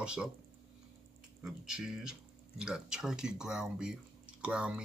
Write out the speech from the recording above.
Also, got the cheese. You got turkey ground beef, ground meat.